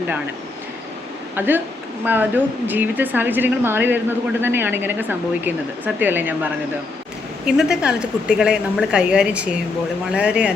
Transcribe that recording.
ആണ്. അത് ജീവിത സാഹചര്യങ്ങൾ മാറി വരുന്നത് കൊണ്ട് തന്നെയാണ് ഇങ്ങനെയൊക്കെ സംഭവിക്കുന്നത്. സത്യമല്ലേ ഞാൻ പറഞ്ഞത്? ഇന്നത്തെ കാലത്ത് കുട്ടികളെ നമ്മൾ കൈകാര്യം ചെയ്യുമ്പോൾ വളരെ.